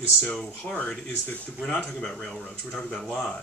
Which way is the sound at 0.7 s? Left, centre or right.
Centre.